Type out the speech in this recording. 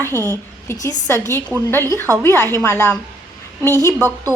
नाही, तिची सगळी कुंडली हवी आहे मला. मीही बघतो.